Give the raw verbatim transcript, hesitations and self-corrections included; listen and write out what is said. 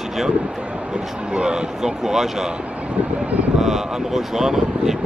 Quotidien. Donc je vous, euh, je vous encourage à, à, à me rejoindre. Et